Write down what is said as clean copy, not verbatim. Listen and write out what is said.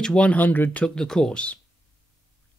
100 took the course.